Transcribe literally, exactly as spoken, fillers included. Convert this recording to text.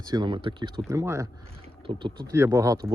Цінами таких тут немає. Тобто тут є багато.